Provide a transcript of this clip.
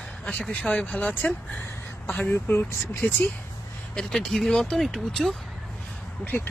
আশা করি সবাই ভালো আছেন। পাহাড়ের উপর উঠেছি, এটা একটা ঢিবির মতন, একটু উঁচু, উঠে একটু।